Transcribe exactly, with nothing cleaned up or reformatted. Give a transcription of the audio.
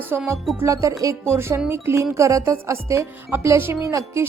So मग कुठला तर एक पोर्शन मी क्लीन करतच असते. आपल्याशी मी नक्की.